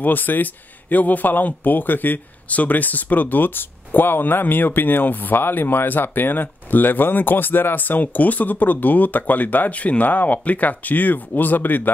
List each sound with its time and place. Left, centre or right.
0.0 s speech: left